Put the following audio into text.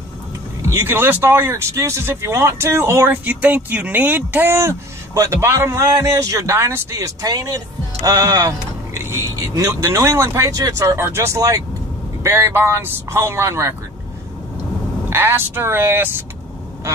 You can list all your excuses if you want to, or if you think you need to, but the bottom line is your dynasty is tainted. The New England Patriots are just like Barry Bonds' home run record. Asterisk.